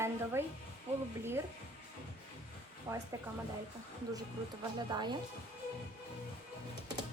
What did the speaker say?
Брендовий Full Blur. Ось така моделька. Дуже круто виглядає.